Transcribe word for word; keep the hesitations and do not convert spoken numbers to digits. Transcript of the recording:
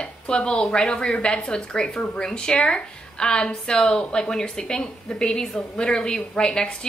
Swivel right over your bed, so it's great for room share. Um, so like when you're sleeping, the baby's literally right next to you.